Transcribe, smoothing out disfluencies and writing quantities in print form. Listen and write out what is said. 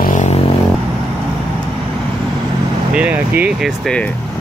Miren aquí,